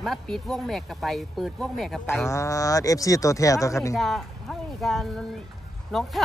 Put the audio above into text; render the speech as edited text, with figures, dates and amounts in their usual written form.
มาปิดวงแม่ก็ไป เปิดวงแม่ก็ไป ครับ FC ตัวแท้ตัวครับนี่ ทางนี้ก็หนองค